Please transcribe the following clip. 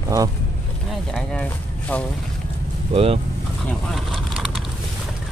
Ờ. Nó chạy ra thôi. Bự không? Nhỏ.